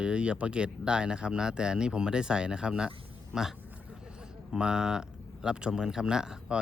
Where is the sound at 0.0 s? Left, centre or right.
Centre.